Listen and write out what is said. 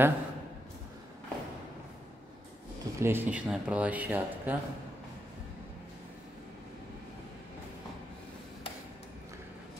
Тут лестничная площадка.